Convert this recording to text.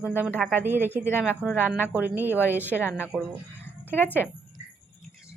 কিন্তু আমি ঢাকা দিয়ে রেখে দিলাম, এখনও রান্না করিনি, এবার এসে রান্না করব, ঠিক আছে।